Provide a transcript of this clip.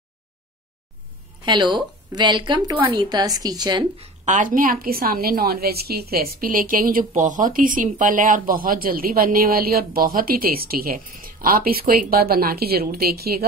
Hello, welcome to Anita's kitchen. आज मैं आपके सामने नॉनवेज की एक रेसिपी लेके आई हूँ जो बहुत ही सिंपल है और बहुत जल्दी बनने वाली और बहुत ही टेस्टी है। आप इसको एक बार बना के जरूर देखिएगा।